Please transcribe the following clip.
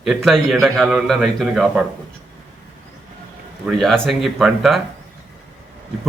ఎట్లా ఈ ఎండాకాలంలో రైతుని కాపాడుకోవచ్చు? ఇప్పుడు యాసంగి పంట ఇప్పుడు.